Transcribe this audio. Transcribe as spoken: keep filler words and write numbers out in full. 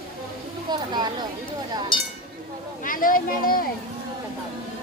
ก็ดอนเลยก็ดอน มาเลยมาเลย